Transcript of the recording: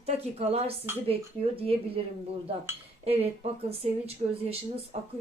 Dakikalar sizi bekliyor diyebilirim burada. Evet, bakın sevinç gözyaşınız akıyor.